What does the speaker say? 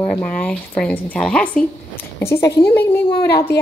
My friends in Tallahassee. And she said, can you make me one without the